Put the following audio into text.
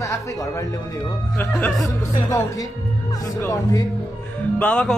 आफै घरबाट ल्याउने हो। सुनको औँठी, सुनको औँठी। बाबाको।